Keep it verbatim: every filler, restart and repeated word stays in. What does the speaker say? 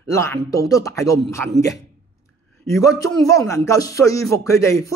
難度都大到唔肯嘅。如果中方能夠說服佢哋。